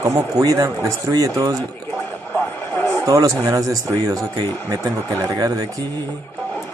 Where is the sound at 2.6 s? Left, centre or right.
Left.